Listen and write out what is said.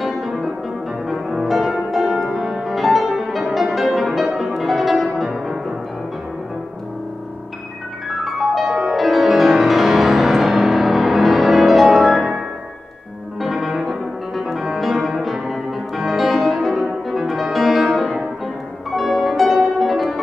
(no speech)